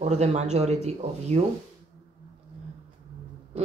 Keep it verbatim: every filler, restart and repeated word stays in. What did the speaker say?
For the majority of you.